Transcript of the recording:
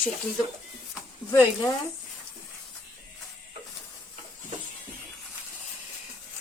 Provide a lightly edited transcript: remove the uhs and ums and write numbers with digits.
Şekilde böyle.